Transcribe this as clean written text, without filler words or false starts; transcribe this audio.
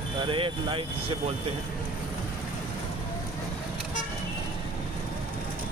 Red light जिसे बोलते हैं।